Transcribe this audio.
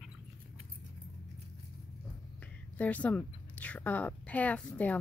There's some paths down.